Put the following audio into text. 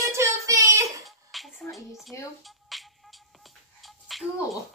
YouTube feed! That's not YouTube. It's Google.